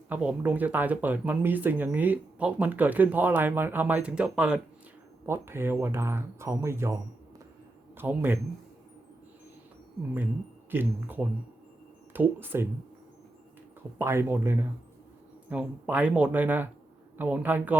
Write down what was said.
ครับผมดวงชะตาจะเปิดมันมีสิ่งอย่างนี้ เพราะมันเกิดขึ้นเพราะอะไรมันทำไมถึงจะเปิด เพราะเทวดาเขาไม่ยอม เขาเหม็น เหม็นกลิ่นคน ทุศีล เขาไปหมดเลยนะ ไปหมดเลยนะ ครับผมท่านก็